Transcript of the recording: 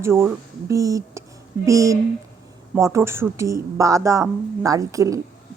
গাজর, বিট, বিন, মটরশুঁটি, বাদাম, নারকেল।